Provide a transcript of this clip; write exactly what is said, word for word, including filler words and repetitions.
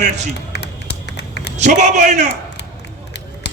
ব্যানার্জি। শোভা পায় না।